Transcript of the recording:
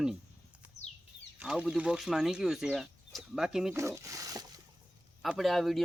આવું બધું બોક્સમાં નીકળ્યું છે. બાકી મિત્રો, આપણે આ વિડીયો.